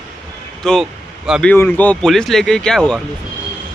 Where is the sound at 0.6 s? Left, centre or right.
Centre.